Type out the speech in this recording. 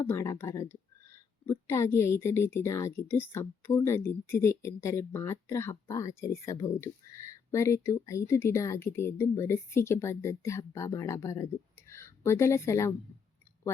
ಮಾಡಬಾರದು. ಮುಟ್ಟಾಗಿ ಐದನೇ ದಿನ ಆಗಿದ್ದು ಸಂಪೂರ್ಣ ನಿಂತಿದೆ ಎಂದರೆ ಮಾತ್ರ ಹಬ್ಬ ಆಚರಿಸಬಹುದು. ಮರೆತು 5 ದಿನ ಆಗಿದೆ ಎಂದು ಮನಸ್ಸಿಗೆ ಬಂದಂತೆ ಹಬ್ಬ ಮಾಡಬಾರದು. ಮೊದಲ ಸಲ.